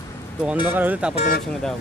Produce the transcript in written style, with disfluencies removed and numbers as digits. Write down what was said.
তো অন্ধকার হলে তারপর তোমার সঙ্গে দেখা।